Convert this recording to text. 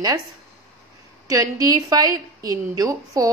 Minus 25 into 4.